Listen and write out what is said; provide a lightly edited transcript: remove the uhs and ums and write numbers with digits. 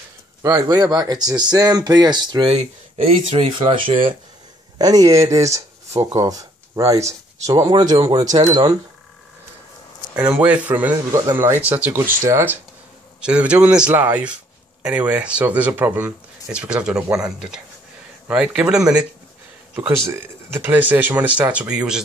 Right, we are back. It's the same PS3, E3 flasher. Any haters, fuck off. Right, so what I'm going to do, I'm going to turn it on. And then wait for a minute. We've got them lights, that's a good start. So they were doing this live anyway, so if there's a problem, it's because I've done it one-handed. Right, give it a minute, because the PlayStation, when it starts up, it uses